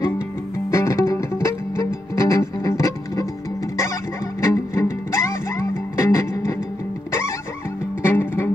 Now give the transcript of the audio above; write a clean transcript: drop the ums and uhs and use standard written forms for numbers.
(no speech)